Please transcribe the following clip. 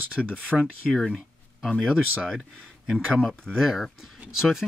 To the front here and on the other side and come up there. So I think